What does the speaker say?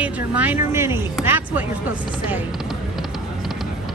Major, minor, mini. That's what you're supposed to say.